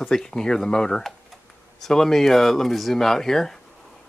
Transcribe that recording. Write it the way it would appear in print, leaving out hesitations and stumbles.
I think you can hear the motor. So let me zoom out here.